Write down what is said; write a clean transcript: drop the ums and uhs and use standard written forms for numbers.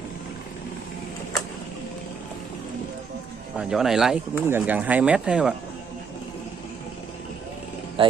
Và vỏ này lấy cũng gần gần 2 mét thế các bạn. Đây.